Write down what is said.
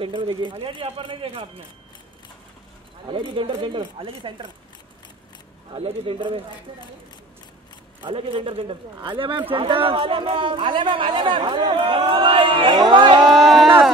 Centre में देखिए। आलिया जी यहाँ पर नहीं देखा आपने। Alia ji centre centre. Alia ji centre. Alia ji centre में। Alia ji centre centre. Alia ma'am centre. Alia ma'am, Alia ma'am.